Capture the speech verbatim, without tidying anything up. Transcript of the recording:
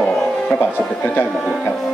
พระบาทสมเด็จพระเจ้าอยู่หัวครับ